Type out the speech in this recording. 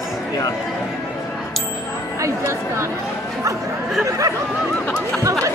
Yeah. I just got it.